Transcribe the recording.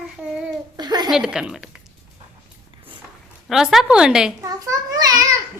മിടുക്കൻ മിടുക്കൻ. റോസാപ്പൂ വേണ്ടേ? റോസാപ്പൂ വേണം.